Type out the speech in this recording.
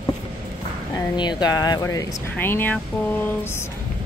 And you got, what are these, pineapples?